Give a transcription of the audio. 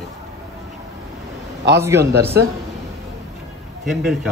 Az gönderse? Tembel.